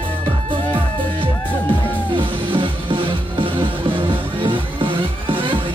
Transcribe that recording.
봐도 봐도 gentleman.